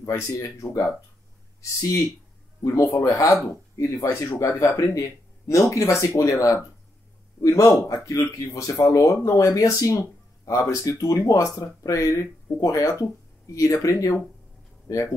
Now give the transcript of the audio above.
Vai ser julgado. Se o irmão falou errado, ele vai ser julgado e vai aprender. Não que ele vai ser condenado. O irmão, aquilo que você falou não é bem assim. Abre a escritura e mostra para ele o correto e ele aprendeu. Né?